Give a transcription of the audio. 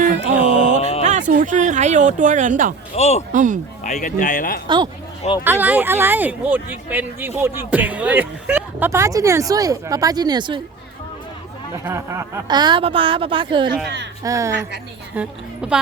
โอ้ถ้าสูชื่อ还有多人的。 โอ้ 嗯。 ไปกันใหญ่ละ เอ้า โอ้ อะไรอะไร ยิ่งพูดยิ่งเป็นยิ่งพูดยิ่งเก่งเลย 爸爸今年岁，爸爸今年岁。爸爸เขินเออ爸爸。